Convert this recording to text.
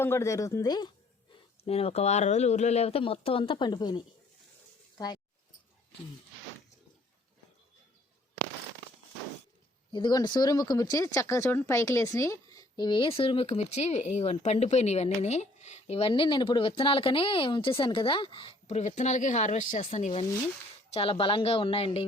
కూడా జరుగుతుంది. నేను ఒక వారం రోజులు ఊర్లో లేకపోతే మొత్తం అంతా పండిపోయినాయి కాయ. ఇదిగోండి సూర్యముఖి మిర్చి చక్కగా చూడండి పైకి లేసినాయి. ఇవి సూర్యముఖి మిర్చి ఇవ్వండి పండిపోయినాయి. ఇవన్నీ నేను ఇప్పుడు విత్తనాలకనే ఉంచేసాను కదా, ఇప్పుడు విత్తనాలకి హార్వెస్ట్ చేస్తాను. ఇవన్నీ చాలా బలంగా ఉన్నాయండి.